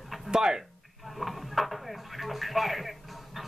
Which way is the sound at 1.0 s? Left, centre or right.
Centre.